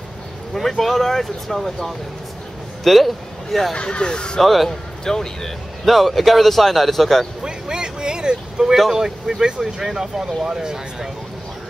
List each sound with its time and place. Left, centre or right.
0.6 s a man's voice: centre
2.8 s speech: centre
3.7 s speech: left
4.4 s a man's voice: centre
4.6 s speech: centre
5.9 s a man's voice: centre
7.4 s vehicle: centre
8.9 s speech: centre